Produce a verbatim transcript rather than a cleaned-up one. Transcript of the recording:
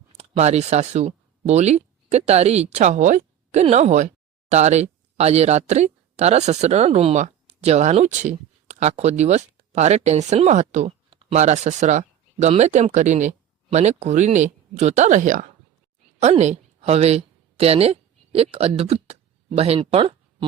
મારી સાસુ બોલી કે તારી ઈચ્છા હોય કે ન હોય, તારે આજે રાત્રે તારા સસરાના રૂમમાં જવાનું છે. આખો દિવસ ભારે ટેન્શનમાં હતો. મારા સસરા ગમે તેમ કરીને મને ઘૂરીને જોતા રહ્યા. અને હવે તેને એક અદ્ભુત બહેન પણ.